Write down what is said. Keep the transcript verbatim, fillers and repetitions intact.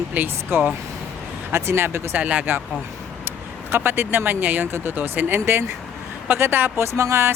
Place ko. At sinabi ko sa alaga ko, kapatid naman niya yon kung tutusin. And then, pagkatapos, mga